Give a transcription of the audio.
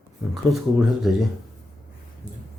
크로스 구분 해도 되지?